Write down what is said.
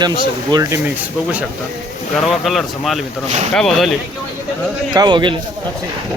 गोल्टी mix बघू शकता, गरवा कलरचा माल आहे मित्रांनो. काय भाव झाले? काय भाव गेले?